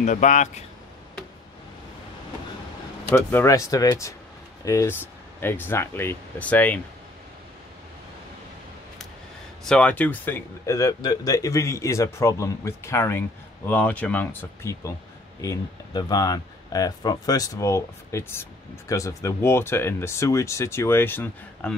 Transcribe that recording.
In the back, but the rest of it is exactly the same. So I do think that there really is a problem with carrying large amounts of people in the van. First of all, it's because of the water and the sewage situation, and